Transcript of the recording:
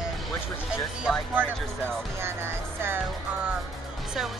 Which was just like Louisiana. So it was.